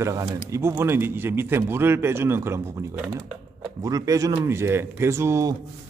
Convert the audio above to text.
들어가는 이 부분은 이제 밑에 물을 빼주는 그런 부분이거든요. 물을 빼주는 이제 배수.